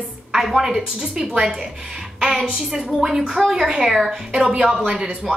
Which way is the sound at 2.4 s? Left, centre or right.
Centre.